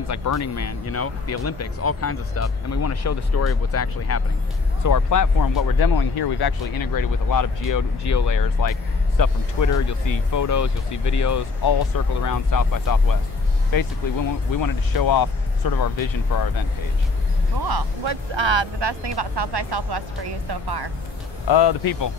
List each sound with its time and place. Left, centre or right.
0.1 s speech: left
17.6 s speech: right
21.5 s speech: left